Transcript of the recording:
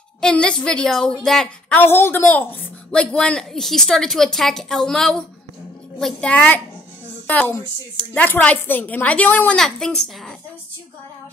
In this video, that I'll hold him off. Like when he started to attack Elmo, like that. So, that's what I think. Am I the only one that thinks that?